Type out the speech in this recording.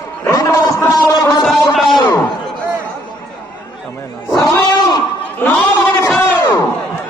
రెండవ స్థానంలో కొనసాగుతారు. సమయం 4 నిమిషాలు.